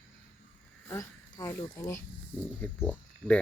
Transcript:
อ่ะ ถ่ายรูปให้แน่ นี่เห็ดปวกแดง